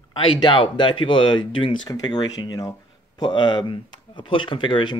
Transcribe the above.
I doubt that people are doing this configuration, you know, put a push configuration.